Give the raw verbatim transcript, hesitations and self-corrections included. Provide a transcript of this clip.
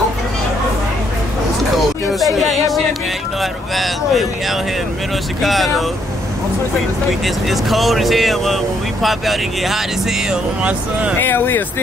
It's cold. Shit, man, you know how the vibes, man. We out here in the middle of Chicago. We, we, it's, it's cold as hell, but when we pop out, it get hot as hell on my son. And we are still.